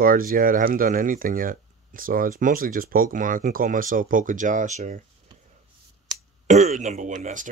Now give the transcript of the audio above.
Cards yet. I haven't done anything yet. So it's mostly just Pokemon. I can call myself PokeJosh or number one master.